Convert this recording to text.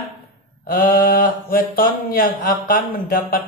Weton yang akan mendapat.